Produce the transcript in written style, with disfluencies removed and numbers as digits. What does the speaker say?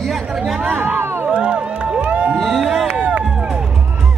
Iya, ternyata. Iya.